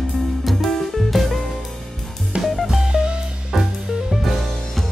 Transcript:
(no speech)